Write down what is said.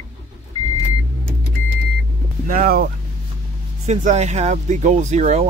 Now, since I have the Goal Zero,